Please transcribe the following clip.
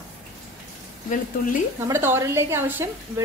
വെളുത്തുള്ളി. നമ്മുടെ തോരനിലേക്ക് ആവശ്യം.